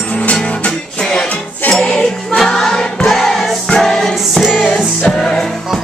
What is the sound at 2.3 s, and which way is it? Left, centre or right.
Choir, centre.